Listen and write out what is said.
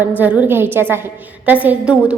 जरूर घ्यायच्याच आहे. तसेच दूध.